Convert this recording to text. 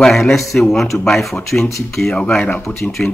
Go ahead, let's say we want to buy for 20k. I'll go ahead and put in 20.